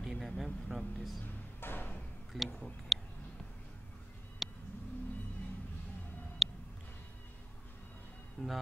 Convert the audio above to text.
mm from this. Click OK. Now.